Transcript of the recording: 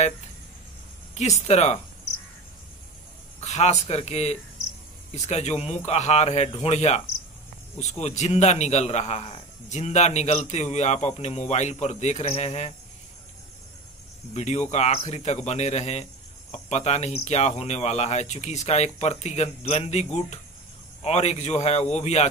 किस तरह खास करके इसका जो मुख्य आहार है ढोढ़िया, उसको जिंदा निगल रहा है। जिंदा निगलते हुए आप अपने मोबाइल पर देख रहे हैं। वीडियो का आखिरी तक बने रहें। अब पता नहीं क्या होने वाला है, क्योंकि इसका एक प्रतिद्वंदी गुट और एक जो है वो भी आ।